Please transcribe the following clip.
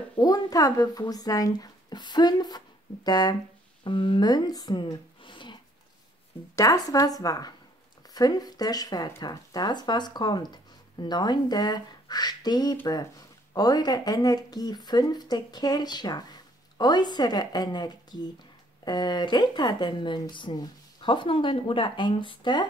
Unterbewusstsein, 5 der Münzen. Das, was war, 5 der Schwerter, das, was kommt, 9 der Stäbe, eure Energie, 5 der Kelche, äußere Energie, Ritter der Münzen, Hoffnungen oder Ängste.